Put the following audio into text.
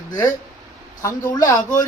அங்கே உள்ள அகோரி.